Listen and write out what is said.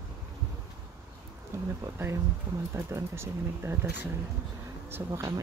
Huwag na po tayong pumunta doon kasi may nagdadasal. So baka.